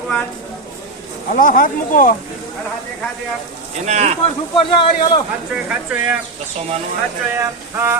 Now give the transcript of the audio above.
હાલો, હાથ મૂકો. એના સુપર સુપર જો હારી, હાલો. 701, 701. 600 માં. 701, હા.